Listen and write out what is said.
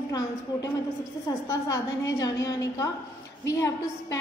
Transport है, मतलब सबसे सस्ता साधन है जाने आने का। We have to spend.